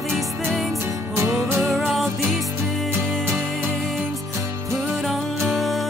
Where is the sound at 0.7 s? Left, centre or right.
Right.